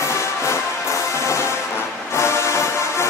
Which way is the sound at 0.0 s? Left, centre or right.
Left.